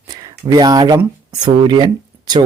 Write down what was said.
വ്യാഴം, സൂര്യൻ,